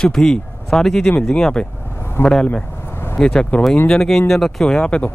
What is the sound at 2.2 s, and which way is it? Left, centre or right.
Speech, left.